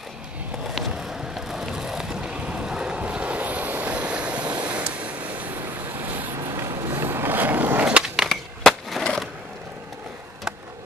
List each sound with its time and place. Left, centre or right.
0.7 s vehicle: centre; by 6.2 s right
6.5 s vehicle: right
6.9 s skateboard: right
8.3 s skateboard: centre